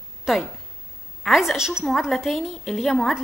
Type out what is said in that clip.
طيب عايزة أشوف معادلة تاني اللي هي معادلة.